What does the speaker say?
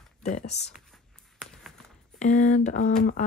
This. And